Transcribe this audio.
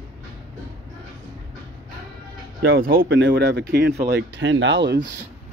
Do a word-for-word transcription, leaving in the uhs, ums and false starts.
Yeah, I was hoping they would have a can for like ten dollars.